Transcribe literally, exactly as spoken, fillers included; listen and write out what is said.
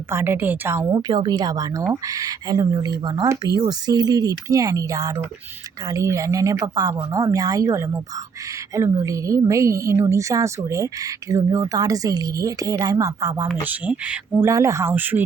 ပါတတ်တဲ့အကြောင်းကိုပြောပြတာပါနော်အဲ့လိုမျိုးလေးပေါ့နော်ဘေးကိုဆေးလေးတွေပြန့်နေတာတို့ဒါလေးတွေနည်းနည်းပပပေါ့နော်အများကြီးတော့လည်းမဟုတ်ပါဘူး။အဲ့လိုမျိုးလေးတွေ Made in Indonesia ဆိုတဲ့ဒီလိုမျိုးသားတံဆိပ်လေးတွေအထက်တိုင်းမှာပါပါမယ်ရှင်မူလလက်ဟောင်းရွှေ။